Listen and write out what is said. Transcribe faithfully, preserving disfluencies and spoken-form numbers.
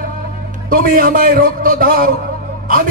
তুমি আমায় রক্ত দাও, আমি।